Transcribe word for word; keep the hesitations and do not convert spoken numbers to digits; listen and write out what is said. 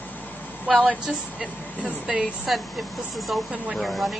Well, it just, because they said if this is open when you're Right. running.